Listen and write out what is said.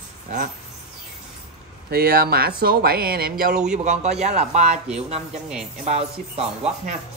Đó. Thì mã số 7E này em giao lưu với bà con có giá là 3.500.000, em bao ship toàn quốc ha.